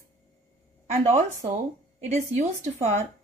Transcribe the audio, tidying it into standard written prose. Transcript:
And also it is used for